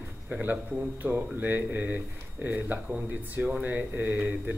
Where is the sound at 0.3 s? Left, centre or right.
Right.